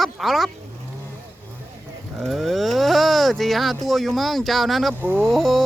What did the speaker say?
ครับเอาละครับ เออ4-5ตัวอยู่มั้งเจ้านั้นครับโอ้